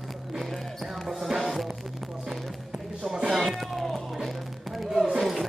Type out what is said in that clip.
Now I'm busting rappers while I'm switching crossfaders, making sure my sound. Honey gave me.